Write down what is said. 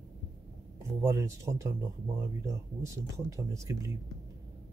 Wo war denn jetzt Trondheim noch mal wieder? Wo ist denn Trondheim jetzt geblieben?